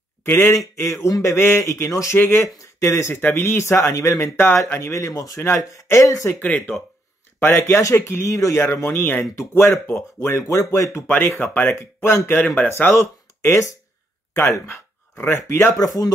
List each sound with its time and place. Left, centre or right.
0.2 s speech: left
1.3 s speech: left
1.6 s speech: left
2.1 s speech: left
3.2 s speech: left
6.4 s speech: left
7.5 s speech: left
8.9 s speech: left
9.2 s speech: left
9.6 s speech: left
11.1 s speech: left
12.9 s speech: left
15.8 s speech: left